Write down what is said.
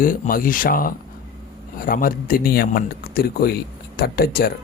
மகிஷா ரமர்தினி அம்மன் திருக்கோயில், தட்டச்சர்.